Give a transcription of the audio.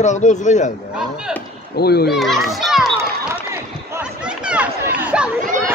Qıraqda özünə gəldi. Oy oy oy.